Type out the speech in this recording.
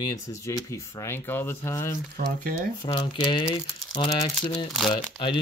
And says JP Frank all the time. Franke? Franke on accident, but I